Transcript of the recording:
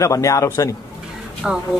भन्ने आरोप छ नि। हो।